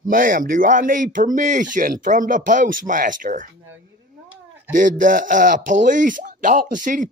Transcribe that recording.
Ma'am, do I need permission from the postmaster? No, you do not. Did the police, Dalton City